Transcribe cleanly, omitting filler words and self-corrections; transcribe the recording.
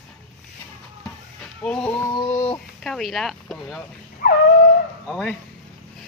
โอ้ เข้าอีกแล้ว เข้าอีกแล้ว เอาไหม